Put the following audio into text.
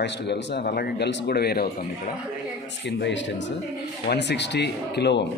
Boys to girls, అలాగే girls కూడా వేరే అవుతుంది ఇక్కడ. Skin resistance 160 kilo ohm.